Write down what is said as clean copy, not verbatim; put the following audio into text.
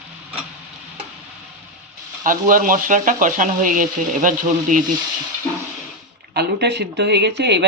আলু আর মশলাটা কষানো হয়ে গেছে, এবার ঝোল দিয়ে দিচ্ছি। আলুটা সিদ্ধ হয়ে গেছে, এবার।